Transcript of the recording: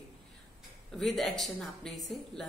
With action आपने इसे learn.